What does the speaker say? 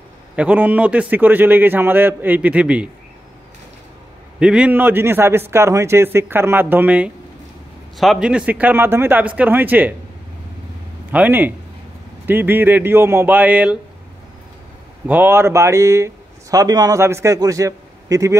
এখন উন্নতির শিখরে চলে গেছে আমাদের এই পৃথিবী। বিভিন্ন জিনিস আবিষ্কার হয়েছে শিক্ষার মাধ্যমে। সব জিনিস শিক্ষার মাধ্যমেই তো আবিষ্কার হয়েছে, হয়নি? TV, radio, mobile, ঘর বাড়ি সবই মানুষ আবিষ্কার করেছে। পৃথিবী।